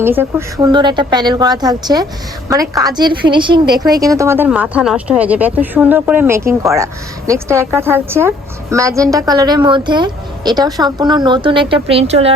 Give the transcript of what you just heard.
নিচে খুব সুন্দর একটা প্যানেল করা থাকছে, মানে কাজের ফিনিশিং দেখলেই কিন্তু তোমাদের মাথা নষ্ট হয়ে যাবে, এত সুন্দর করে মেকিং করা। নেক্সট একটা থাকছে ম্যাজেন্টা কালারের মধ্যে, এটাও সম্পূর্ণ নতুন একটা প্রিন্ট চলে।